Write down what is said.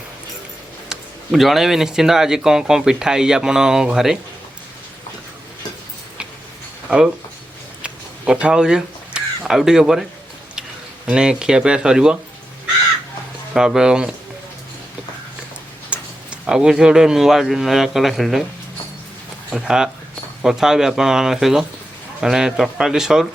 ଜଣେଇବେ ନିଶ୍ଚିନ୍ତ ଆଜି କ'ଣ କ'ଣ ପିଠା ହେଇଛି ଆପଣଙ୍କ ଘରେ। ଆଉ କଥା ହେଉଛି ଆଉ ଟିକେ ପରେ, ମାନେ ଖିଆପିଆ ସରିବ, ତାପରେ ଆଉ କିଛି ଗୋଟେ ନୂଆ ଦିନ ଯାକରେ ହେଲେ କଥା ହେବି ଆପଣମାନଙ୍କ ସହିତ। ମାନେ ତରକାରୀ ସରୁ।